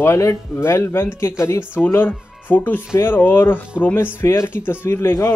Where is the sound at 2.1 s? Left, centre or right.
Left.